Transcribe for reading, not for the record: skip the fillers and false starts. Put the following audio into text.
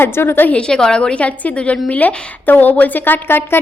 তার জন্য তো হেসে গড়াগড়ি খাচ্ছি দুজন মিলে। তো ও বলছে কাট কাট কাট।